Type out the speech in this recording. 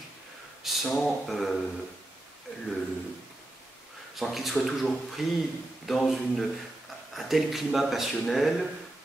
sans qu'il soit toujours pris dans un tel climat passionnel.